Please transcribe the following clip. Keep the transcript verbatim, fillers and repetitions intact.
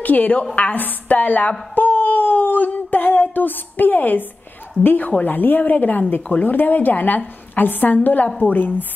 Quiero hasta la punta de tus pies, dijo la liebre grande color de avellanas, alzándola por encima.